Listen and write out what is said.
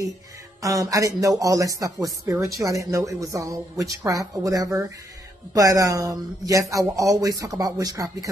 I didn't know all that stuff was spiritual. I didn't know it was all witchcraft or whatever. But yes, I will always talk about witchcraft because